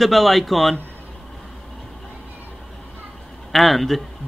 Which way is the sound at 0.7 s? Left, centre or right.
Left.